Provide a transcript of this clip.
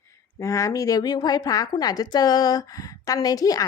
นะคะมี Devil ไพ่พระคุณอาจจะเจอกันในที่อา